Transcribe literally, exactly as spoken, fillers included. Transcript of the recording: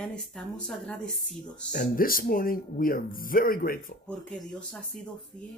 Estamos agradecidos And this morning we are very grateful porque Dios ha sido fiel.